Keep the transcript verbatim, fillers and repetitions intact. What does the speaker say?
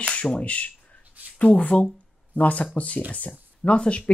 Paixões turvam nossa consciência. Nossas